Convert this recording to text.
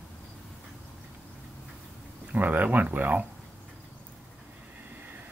Well, that went well.